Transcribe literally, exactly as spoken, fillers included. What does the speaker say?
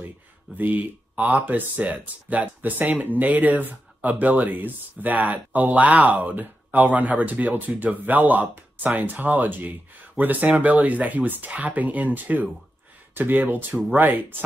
The opposite. That the same native abilities that allowed L. Ron Hubbard to be able to develop Scientology were the same abilities that he was tapping into to be able to write.